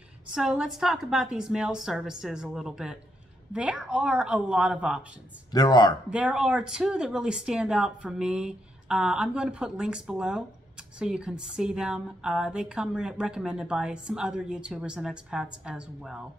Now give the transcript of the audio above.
So let's talk about these mail services a little bit. There are a lot of options. There are. There are two that really stand out for me. I'm going to put links below so you can see them. They come recommended by some other YouTubers and expats as well.